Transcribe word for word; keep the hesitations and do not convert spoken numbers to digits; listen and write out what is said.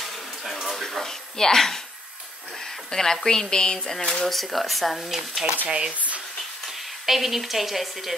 Yeah. We're gonna have green beans, and then we've also got some new potatoes. Baby new potatoes for dinner.